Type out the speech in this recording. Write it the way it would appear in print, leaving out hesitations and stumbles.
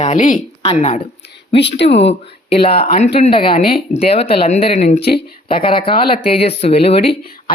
అన్నాడు. విష్ణువు ఇలా అంటుండగానే దేవతలందరి నుంచి రకరకాల తేజస్సు వెలువడి.